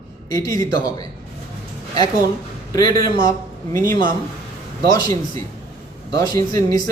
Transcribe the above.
এটি দিতে হবে। এখন ট্রেডের মাপ মিনিমাম 10 ইঞ্চি, 10 ইঞ্চির নিচে।